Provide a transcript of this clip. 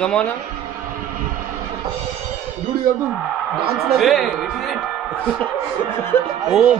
Come on. Dude, you have to dance like Hey, idiot. Oh.